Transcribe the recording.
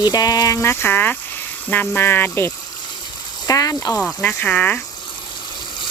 แดงนะคะ นำมาเด็ด ก้านออกนะคะ